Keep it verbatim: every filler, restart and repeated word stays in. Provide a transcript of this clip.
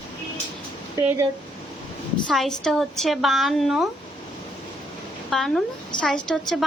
পেয়ে যা। সাইজটা হচ্ছে বাহান্ন, বাহান্ন না, সাইজটা হচ্ছে।